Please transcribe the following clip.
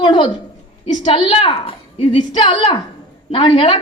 ಹೋದ್ರು. ಇಷ್ಟಲ್ಲ, ಇದಿಷ್ಟ ಅಲ್ಲ, ನಾನು ಹೇಳಕ್.